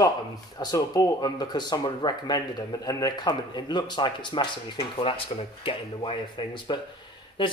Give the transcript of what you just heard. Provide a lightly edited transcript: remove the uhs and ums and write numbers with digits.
Got them. I sort of bought them because someone recommended them, and they're coming. It looks like it's massive. You think, well, that's going to get in the way of things, but there's